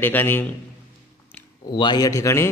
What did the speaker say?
ठिकाणी वाय या ठिकाणी.